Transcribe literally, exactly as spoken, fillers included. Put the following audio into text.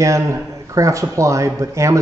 Again, Craft Supply, but Amazon.